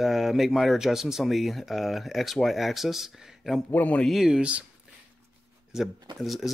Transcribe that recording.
make minor adjustments on the XY axis. And what I'm going to use is a